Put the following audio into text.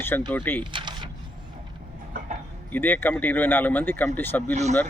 తోటి ఇదే కమిటీ 24 మంది కమిటీ సభ్యులు ఉన్నారు.